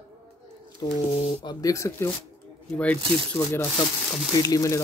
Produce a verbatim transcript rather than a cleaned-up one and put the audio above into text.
तो आप देख सकते हो ये वाइट चिप्स वगैरह सब कम्प्लीटली मैंने।